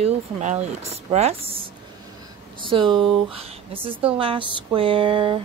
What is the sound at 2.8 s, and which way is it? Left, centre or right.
Speech, centre.